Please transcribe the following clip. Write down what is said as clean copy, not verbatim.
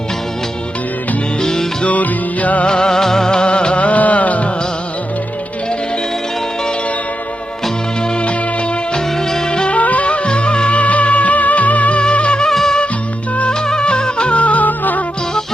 ওরে নীল দরিয়া।